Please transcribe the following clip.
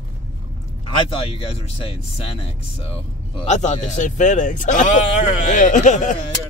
I thought you guys were saying Cenex, so. But, I thought they said FedEx. All right. All right.